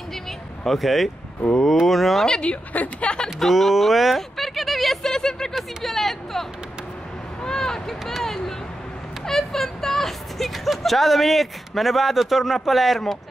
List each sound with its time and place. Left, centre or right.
0.7 s speech: centre
2.7 s a woman's voice: left
3.3 s speech: centre
5.5 s speech: centre
5.9 s speech: centre
7.4 s speech: centre